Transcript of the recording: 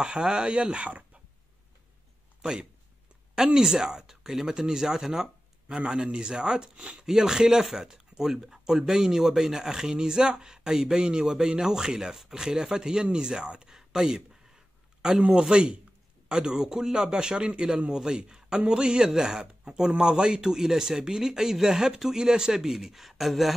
ضحايا الحرب. طيب، النزاعات، كلمة النزاعات هنا ما معنى النزاعات؟ هي الخلافات. قل بيني وبين أخي نزاع، أي بيني وبينه خلاف. الخلافات هي النزاعات. طيب، المضي، أدعو كل بشر إلى المضي. المضي هي الذهاب. نقول مضيت إلى سبيلي، أي ذهبت إلى سبيلي. الذهاب.